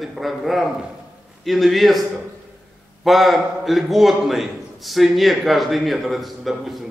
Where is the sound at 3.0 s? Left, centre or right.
Centre.